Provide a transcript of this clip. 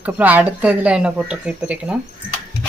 அதுக்கப்புறம் அடுத்ததில் என்ன போட்டிருக்கு இப்போதைக்குன்னா,